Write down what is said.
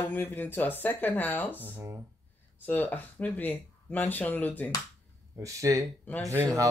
We're moving into our second house. So maybe mansion loading. Dream house.